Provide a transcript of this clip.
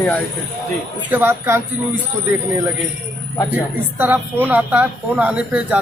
आए थे। जी। उसके बाद कंटिन्यू इसको देखने लगे। अच्छा। इस तरह फोन आता है, फोन आने पे।